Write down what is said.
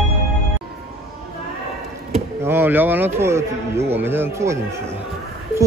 然后聊完了座椅，我们现在坐进去。坐。